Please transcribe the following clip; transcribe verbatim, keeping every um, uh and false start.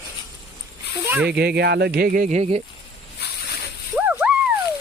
घे घे घे, आलं, घे घे घे घे.